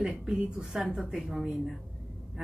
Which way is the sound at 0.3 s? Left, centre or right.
Centre.